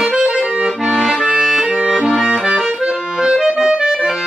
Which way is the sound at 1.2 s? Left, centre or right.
Centre.